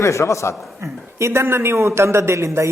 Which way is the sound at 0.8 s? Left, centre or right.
Right.